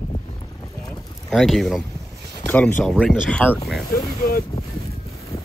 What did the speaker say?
I ain't keeping him. Cut himself right in his heart, man. He'll be good.